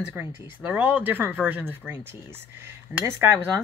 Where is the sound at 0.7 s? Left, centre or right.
Centre.